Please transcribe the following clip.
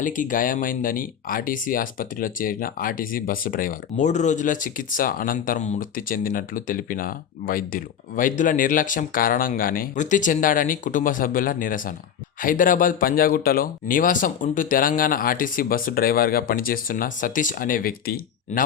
కాలికి గాయమైందని ఆర్టీసీ ఆసుపత్రిలో చేరిన RTC bus driver 3 రోజుల చికిత్స అనంతరం మృతి చెందినట్లు తెలిపిన వైద్యులు. వైద్యుల నిర్లక్ష్యం కారణంగానే మృతి చెందాడని కుటుంబ సభ్యుల నిరసన. హైదరాబాద్ పంజాగుట్టలో నివాసం ఉంటూ తెలంగాణ ఆర్టీసీ బస్సు డ్రైవర్గా పనిచేస్తున్న సతీష్ అనే వ్యక్తి.